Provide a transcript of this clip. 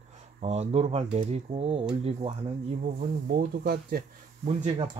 노루발 내리고 올리고 하는 이 부분 모두가 이제 문제가.